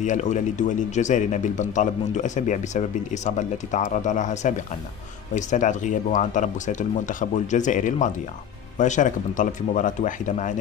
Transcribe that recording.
هي الأولى للدولي الجزائري نبيل بن طالب منذ أسابيع بسبب الإصابة التي تعرض لها سابقا، واستدعت غيابه عن تربصات المنتخب الجزائري الماضية. وشارك بن طالب في مباراة واحدة مع.